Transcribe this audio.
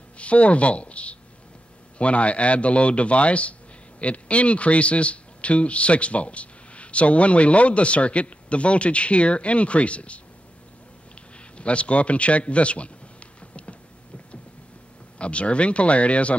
4 volts. When I add the load device, it increases to 6 volts. So when we load the circuit, the voltage here increases. Let's go up and check this one. Observing polarity, as I